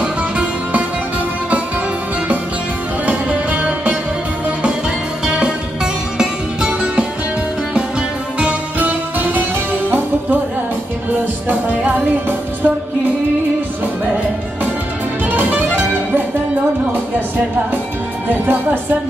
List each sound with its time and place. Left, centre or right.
0.0 s music: right
3.1 s music: right
5.2 s music: centre
8.4 s music: right
11.4 s music: right
15.3 s music: right
18.3 s speech: right